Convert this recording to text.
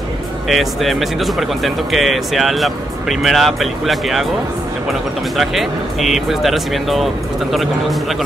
Me siento súper contento que sea la primera película que hago, bueno, cortometraje, y pues estar recibiendo pues tanto reconocimiento.